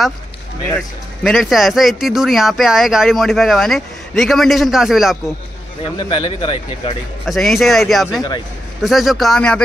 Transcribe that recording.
आप मेरठ से आए सर, इतनी दूर यहाँ पे आए गाड़ी मॉडिफाई करवाने, रिकमेंडेशन कहाँ से मिला आपको? नहीं, हमने पहले भी कराई थी एक गाड़ी। अच्छा, यहीं से कराई थी आपने? कराई थी। तो सर जो काम यहाँ पे